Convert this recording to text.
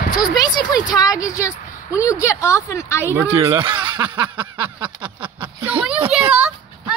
So it's basically tag is just when you get off an item. Look to your left. So when you get off